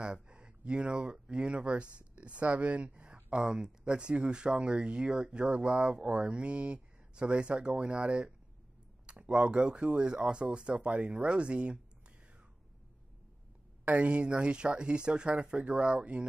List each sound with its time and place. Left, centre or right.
0.0 s speech: centre
13.8 s speech: right